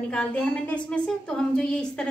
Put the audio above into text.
निकाल दिया है मैंने इसमें से। तो हम जो ये इस तरह।